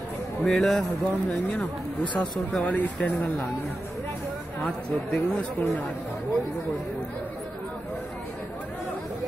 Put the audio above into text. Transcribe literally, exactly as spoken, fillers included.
मेला हरिद्वार में जाएंगे ना, वो सात सौ रुपये वाली स्टैंड गन लानी है। हाँ तो देखूंगा स्कूल में आज।